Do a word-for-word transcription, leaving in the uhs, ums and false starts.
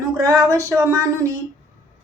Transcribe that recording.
अनुग्रह अवश्य मानुनी.